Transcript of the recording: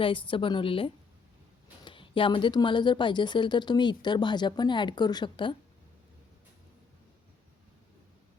राईसचं बनवलेलं आहे. यामध्ये तुम्हाला जर पाहिजे असेल तर तुम्ही इतर भाज्या पण ॲड करू शकता.